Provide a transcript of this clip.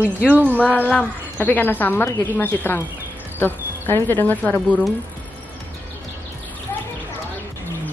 7 malam. Tapi karena summer jadi masih terang. Tuh, kalian bisa dengar suara burung.